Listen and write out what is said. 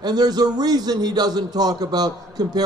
And there's a reason he doesn't talk about comparing.